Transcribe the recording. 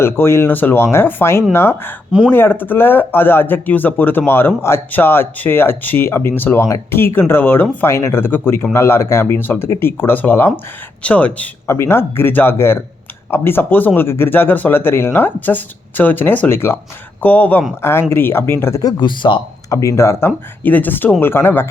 கோயில்னு சொல்லுவாங்க. ஃபைன்னா மூணு இடத்துல அது அட்ஜெக்டிவ்ஸை பொறுத்து மாறும். அச்சா, அச்சே, அச்சி அப்படின்னு சொல்லுவாங்க. டீக்குன்ற வேர்டும் ஃபைன்ன்றதுக்கு குறிக்கும். நல்லா இருக்கேன் அப்படின்னு சொல்கிறதுக்கு டீக் கூட சொல்லலாம். சர்ச் அப்படின்னா கிரிஜாகர். அப்படி சப்போஸ் உங்களுக்கு கிரிஜாகர் சொல்ல தெரியலனா ஜஸ்ட் சர்ச்னே சொல்லிக்கலாம். கோவம், ஆங்க்ரி அப்படின்றதுக்கு குஸ்ஸா அப்படின்ற அர்த்தம். இது ஜஸ்ட் உங்களுக்கான.